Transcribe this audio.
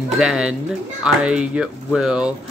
Then I will